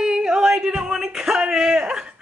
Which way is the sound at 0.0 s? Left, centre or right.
Centre.